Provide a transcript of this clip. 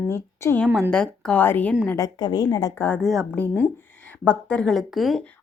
நிச்சயம் அந்த காரியம் நடக்கவே நடக்காது அப்படின்னு பக்தர்களுக்கு.